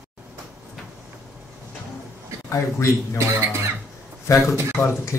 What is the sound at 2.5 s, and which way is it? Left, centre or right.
Speech, left.